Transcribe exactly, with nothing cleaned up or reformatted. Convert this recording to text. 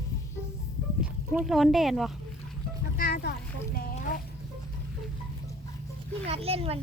อุ้ยร้อนแดดว่ะ ปากกาสอนครบแล้ว พี่นัดเล่นวัน